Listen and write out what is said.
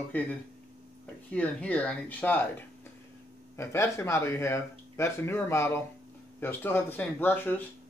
Located like here and here on each side. If that's the model you have, that's a newer model. They'll still have the same brushes.